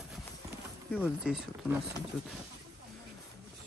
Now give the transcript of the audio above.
И вот здесь вот у нас идет.